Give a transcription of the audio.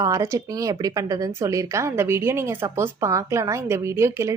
கார சட்னியும் எப்படி பண்ணுறதுன்னு சொல்லியிருக்கேன். அந்த வீடியோ நீங்கள் சப்போஸ் பார்க்கலனா இந்த வீடியோ கீழே